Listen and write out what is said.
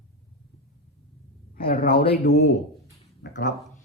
ให้เราได้ดู นะครับ